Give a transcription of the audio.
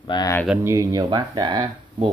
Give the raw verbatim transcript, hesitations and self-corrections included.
Và gần như nhiều bác đã mua.